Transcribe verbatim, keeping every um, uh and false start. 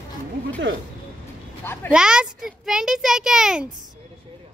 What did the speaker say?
నువ్వు గుద్దు. Last twenty seconds.